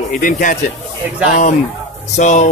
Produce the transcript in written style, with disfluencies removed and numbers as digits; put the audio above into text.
He didn't catch it. Exactly. So.